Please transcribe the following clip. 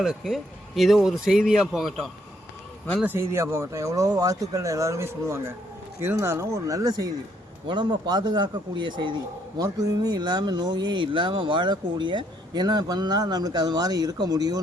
மக்களுக்கு இது ஒரு செய்தியாக போகட்டும், நல்ல செய்தியாக போகட்டும். எவ்வளோ வாழ்த்துக்கள் எல்லாருமே சொல்லுவாங்க. இருந்தாலும் ஒரு நல்ல செய்தி, உடம்பை பாதுகாக்கக்கூடிய செய்தி, மருத்துவமே இல்லாமல் நோயே இல்லாமல் வாழக்கூடிய என்ன பண்ணால் நம்மளுக்கு அது மாதிரி இருக்க முடியும்.